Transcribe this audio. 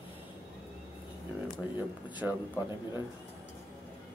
ये देखो, ये बच्चा अभी पानी पी रहा है।